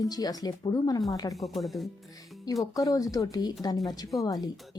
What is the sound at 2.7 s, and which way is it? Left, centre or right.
A woman's voice, left.